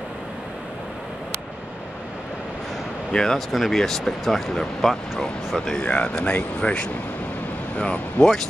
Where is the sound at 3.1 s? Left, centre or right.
Centre.